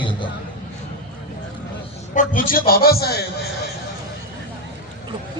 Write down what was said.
હતા. પણ પૂજ્ય બાબા સાહેબ.